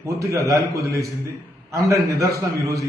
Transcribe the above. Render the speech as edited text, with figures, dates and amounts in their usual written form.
పూర్తిగా గాలికి వదిలేసింది. అనడానికి నిదర్శనం ఈరోజు.